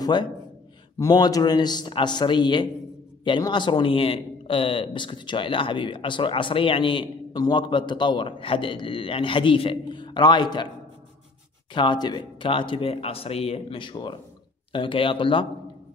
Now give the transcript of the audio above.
Modernist عصرية، يعني مو عصرونية بسكوت الشاي، لا حبيبي، عصرية يعني مواكبة التطور، يعني حديثة. Writer كاتبة، كاتبة عصرية مشهورة. Okay يا طلاب.